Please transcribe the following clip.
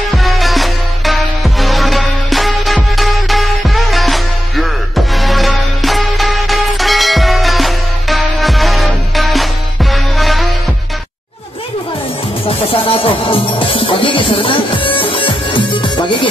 Sampai sana ako. Pagigi, sir, na? Pagigi.